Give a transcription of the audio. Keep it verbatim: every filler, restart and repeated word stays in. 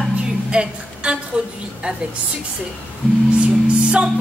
A pu être introduit avec succès sur cent.